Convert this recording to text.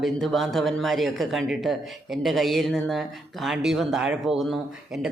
ബന്ധുബാന്ധവന്മാരെയൊക്കെ കണ്ടിട്ട് എന്റെ കയ്യിൽ നിന്ന് ഗാണ്ഡീവം താഴെ പോകുന്നു, എന്റെ